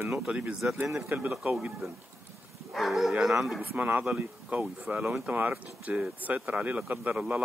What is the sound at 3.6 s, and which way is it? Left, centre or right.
Speech, right.